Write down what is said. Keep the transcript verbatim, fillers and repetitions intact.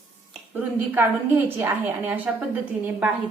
रुंदी काढून घ्यायची आहे आणि अशा पद्धतीने बाही.